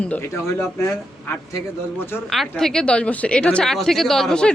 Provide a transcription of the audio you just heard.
এটা হইলো আপনার 8 থেকে 10 বছর। 8 থেকে 10 বছর। এটা হচ্ছে 8 থেকে 10 বছর।